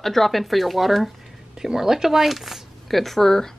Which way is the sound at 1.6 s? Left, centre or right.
Centre.